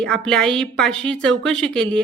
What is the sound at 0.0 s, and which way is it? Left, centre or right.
A woman's voice, centre.